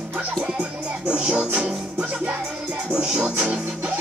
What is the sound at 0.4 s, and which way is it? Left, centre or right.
Music, right.